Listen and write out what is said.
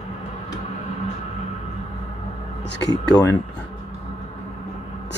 Let's keep going.